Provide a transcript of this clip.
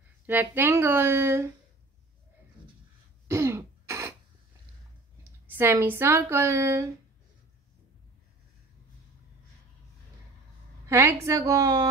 Rectangle, semicircle, hexagon.